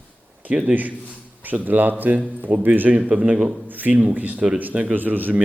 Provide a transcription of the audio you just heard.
Kiedyś przed laty, po obejrzeniu pewnego filmu historycznego, zrozumiałem,